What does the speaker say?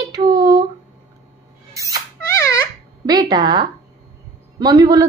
मिठू बेटा, मम्मी बोलो।